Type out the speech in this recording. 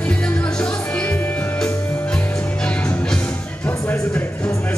Ich will noch eine Chance geben. Ganz leise, Band, ganz leise.